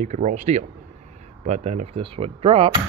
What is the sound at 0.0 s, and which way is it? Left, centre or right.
Speech, right.